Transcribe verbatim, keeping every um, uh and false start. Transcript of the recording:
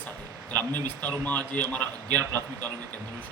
સાથે ગ્રામ્ય વિસ્તારોમાં જે અમારા અગિયાર પ્રાથમિક આરોગ્ય કેન્દ્રો છે.